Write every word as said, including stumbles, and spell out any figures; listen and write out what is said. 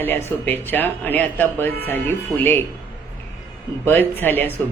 झाल्या शुभेच्छा आणि आता बस झाली फुले, बस झाल्या.